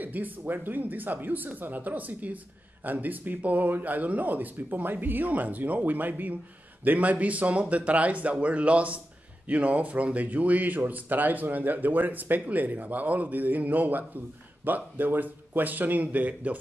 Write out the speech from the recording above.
We're doing these abuses and atrocities, and these people, I don't know, these people might be humans, you know, they might be some of the tribes that were lost, you know, from the Jewish or tribes, and they were speculating about all of this, they didn't know what to, but they were questioning the